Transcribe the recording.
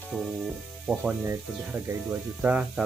Pohonnya itu dihargai 2 juta.